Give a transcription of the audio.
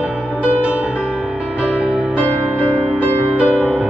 (no speech)